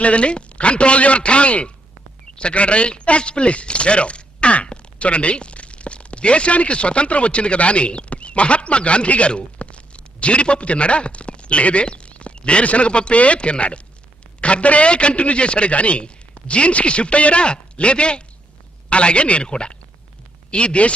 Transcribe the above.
లేదండి. Control your tongue secretary. Yes please. Zero. చూడండి, దేశానికి స్వతంత్రం వచ్చింది కదా అని మహాత్మా గాంధీ గారు జీడిపప్పు తిన్నాడా? లేదే, వేరుశనగ పప్పే తిన్నాడు. ఖద్దరే కంటిన్యూ చేశాడు గాని జీన్స్ కి షిఫ్ట్ అయ్యాడా? లేదే. అలాగే నేను కూడా ఈ దేశ.